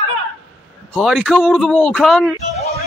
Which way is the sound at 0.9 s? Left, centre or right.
Centre.